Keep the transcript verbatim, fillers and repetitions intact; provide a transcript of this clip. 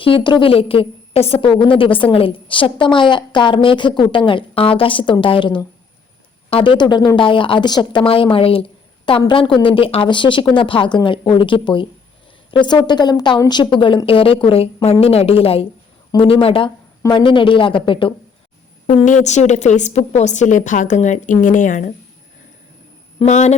ഹീത്രൂവിലേക്ക് Tessa പോകുന്ന ദിവസങ്ങളിൽ ശക്തമായ കാർമേഘക്കൂട്ടങ്ങൾ ആകാശത്തുണ്ടായിരുന്നു. അതേ തുടർന്നുണ്ടായ അതിശക്തമായ മഴയിൽ തമ്പ്രാൻ കുന്നിന്റെ അവശേഷിക്കുന്ന ഭാഗങ്ങൾ ഒഴുകിപ്പോയി. റിസോർട്ടുകളും ടൗൺഷിപ്പുകളും ഏറെക്കുറെ മണ്ണിനടിയിലായി. മുനിമട മണ്ണിനടിയിലകപ്പെട്ടു. ഉണ്ണിയച്ചിയുടെ ഫേസ്ബുക്ക് പോസ്റ്റിലെ ഭാഗങ്ങൾ ഇങ്ങനെയാണ്. മാനം.